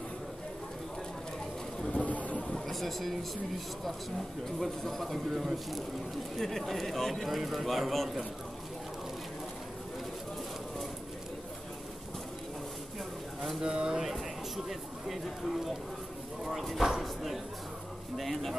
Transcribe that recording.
As I say in Swedish, tack så mycket. Thank you very much. Oh, you are welcome. And I should have gave it to you already just left. In the end.